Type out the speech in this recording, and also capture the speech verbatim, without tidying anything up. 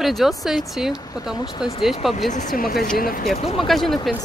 Придется идти, потому что здесь поблизости магазинов нет. Ну, магазины, в принципе,